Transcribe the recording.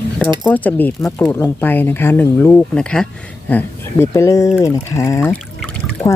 เราก็จะบีบมะกรูดลงไปนะคะ1ลูกนะคะ บีบไปเลยนะคะ